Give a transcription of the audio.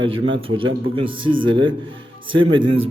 Ercüment Hocam. Bugün sizlere sevmediğiniz